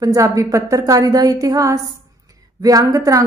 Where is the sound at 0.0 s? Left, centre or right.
Right.